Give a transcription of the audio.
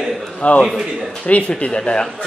ಹೌದು, 3 ಫೀಟ್ ಇದೆ ಡಯ.